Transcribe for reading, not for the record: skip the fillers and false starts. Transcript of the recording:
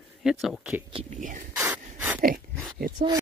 It's okay, kitty. Hey, it's all.